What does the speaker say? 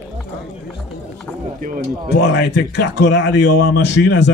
Pogledajte kako radi ova mašina za